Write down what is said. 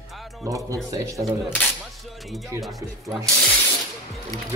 9.7, tá, galera? Vamos tirar aqui o plástico. A gente vê.